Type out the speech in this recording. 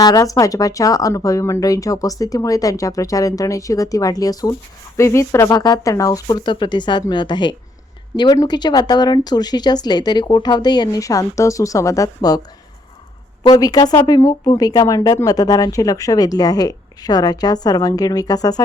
नाराज भाजपाच्या अनुभवी मंडळींच्या उपस्थितीमुळे त्यांच्या प्रचार यंत्रणेची गती वाढली असून विविध प्रभागात त्यांना उत्स्फूर्त प्रतिसाद मिळत आहे. निवडणुकीचे वातावरण चुरशीचे असले तरी कोठावदे यांनी शांत, सुसंवादात्मक व विकासाभिमुख भूमिका मांडत मतदारांचे लक्ष वेधले आहे. शहराच्या सर्वांगीण विकासासाठी.